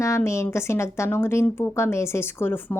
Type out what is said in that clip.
Namin kasi nagtanong rin po kami sa School of